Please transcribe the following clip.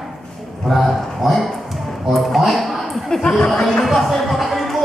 Wala. Oink. Oink. Oink. Sige, patagalin mo pa, Sen. Patagalin mo.